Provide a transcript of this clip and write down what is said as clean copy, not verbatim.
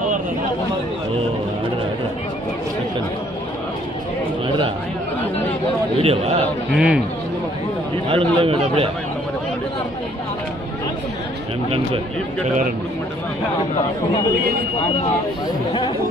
ஓ, அட்ரா அட்ரா அட்ரா வீடியோவா? ஆளுங்களே அப்படியே என் கணக்கு.